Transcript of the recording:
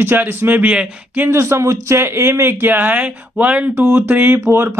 4 इसमें भी है, किंतु समुच्चय ए में क्या है 1 2 3 4।